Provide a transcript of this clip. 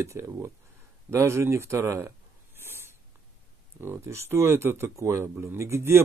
Вот. Даже не вторая. Вот. И что это такое, блин? И где